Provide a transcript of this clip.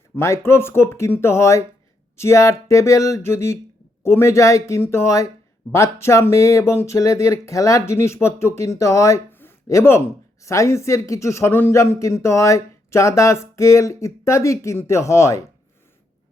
Microscope কিনতে হয়, chair table যদি কমে যায় কিনতে হয়, বাচ্চা মেয়ে এবং ছেলেদের খেলার জিনিসপত্র কিনতে হয় এবং সায়েন্সের কিছু সরঞ্জাম কিনতে হয়, চাঁদা, স্কেল ইত্যাদি কিনতে হয়।